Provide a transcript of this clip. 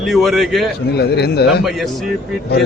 ಇಲ್ಲಿವರೆಗೆ ಸುನಿಲ್ ಅದ್ರ ಹಿಂದೆ ನಮ್ಮ SCP.